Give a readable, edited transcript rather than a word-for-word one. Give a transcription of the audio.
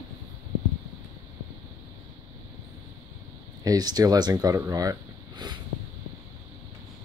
He still hasn't got it right.